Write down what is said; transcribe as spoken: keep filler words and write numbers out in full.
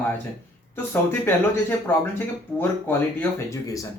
આવે છે. તો સૌથી પહેલો જે છે પ્રોબ્લેમ છે કે poor quality of education.